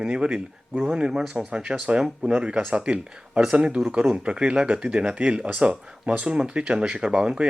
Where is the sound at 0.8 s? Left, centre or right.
Centre.